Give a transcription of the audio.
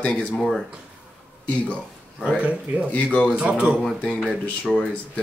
Think it's more ego, right? Okay, yeah. Ego is the number one thing that destroys.